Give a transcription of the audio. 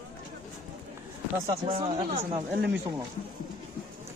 Kasaklar artisanal 50 ming so'm.